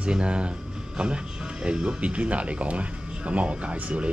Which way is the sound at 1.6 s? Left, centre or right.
Right.